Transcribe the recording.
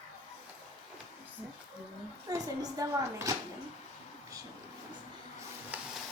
Neyse, biz devam edelim. Bir şey olmaz.